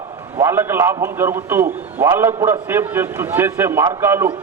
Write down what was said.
వాళ్ళకి లాభం జరుగుతూ వాళ్ళకు కూడా సేవ్ చేస్తూ చేసే మార్గాలు.